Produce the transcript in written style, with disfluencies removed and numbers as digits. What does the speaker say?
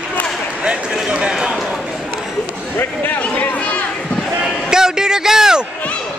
Red's gonna go down. Break him down, kid. Go, Duder, go!